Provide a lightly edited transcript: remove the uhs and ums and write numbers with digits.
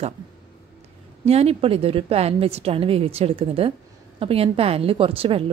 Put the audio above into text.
ഞാനിപ്പോൾ ഇതൊരു പാൻ വെച്ചിട്ടാണ് വേവിച്ചെടുക്കുന്നത്. അപ്പോൾ ഞാൻ പാനിൽ കുറച്ച് വെള്ളം